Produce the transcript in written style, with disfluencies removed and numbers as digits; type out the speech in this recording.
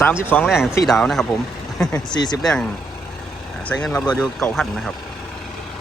32 แรงฟรีดาวน์นะครับผม 40 แรง ใช้เงินรับรถอยู่9,000นะครับ